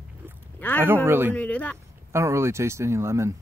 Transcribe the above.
I don't really taste any lemon.